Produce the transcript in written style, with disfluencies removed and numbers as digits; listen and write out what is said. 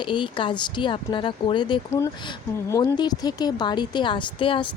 এই কাজটি আপনারা করে দেখুন। মন্দির থেকে বাড়িতে আসতে আসতে।